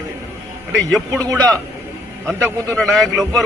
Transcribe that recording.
అంటే ఎప్పుడు కూడా అంతకుముందు ఉన్న నాయకులు ఎవ్వరు.